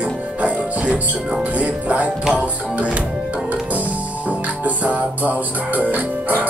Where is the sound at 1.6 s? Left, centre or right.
Right.